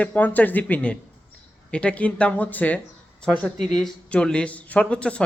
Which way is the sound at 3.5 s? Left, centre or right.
Centre.